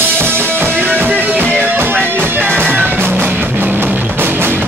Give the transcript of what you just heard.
You should give when you can.